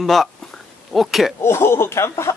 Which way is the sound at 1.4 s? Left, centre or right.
Left.